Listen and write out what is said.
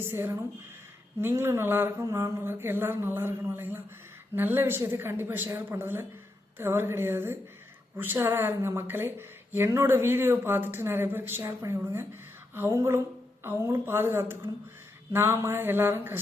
சேரணும். நீங்களும் நல்லா இருக்கணும், நானும் நல்லா இருக்கேன், எல்லோரும் நல்லா இருக்கணும் இல்லைங்களா? நல்ல விஷயத்தை கண்டிப்பாக ஷேர் பண்ணுறதுல தவறு கிடையாது. உஷாராக இருங்க மக்களே. என்னோடய வீடியோ பார்த்துட்டு நிறைய பேருக்கு ஷேர் பண்ணி விடுங்க. அவங்களும் பாதுகாத்துக்கணும். நாம் எல்லோரும்.